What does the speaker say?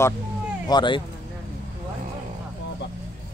พ่อใด